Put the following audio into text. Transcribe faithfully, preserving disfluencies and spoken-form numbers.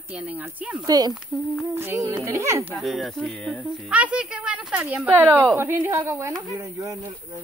Tienen al cien, ¿va? Sí. En inteligencia. Sí, así es, sí. Así que bueno, está bien, va. Pero por fin dijo algo bueno. Miren, yo en el,